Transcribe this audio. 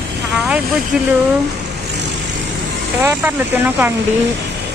Hi బుజ్జులు, పేపర్లు తినకండి.